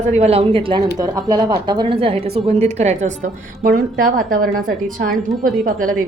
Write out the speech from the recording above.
दिवा लावून घेतल्यानंतर आपल्याला वातावरण जे आहे ते सुगंधित करायचं असतं, म्हणून त्या वातावरणासाठी छान धूपदीप आपल्याला.